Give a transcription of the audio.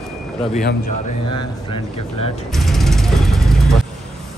और अभी हम जा रहे हैं फ्रेंड के फ्लैट।